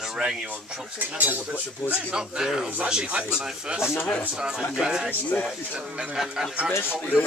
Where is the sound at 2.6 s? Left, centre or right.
Right.